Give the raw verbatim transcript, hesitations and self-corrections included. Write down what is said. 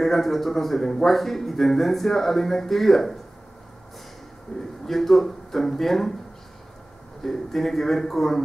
Agregan trastornos del lenguaje y tendencia a la inactividad. Eh, y esto también eh, tiene que ver con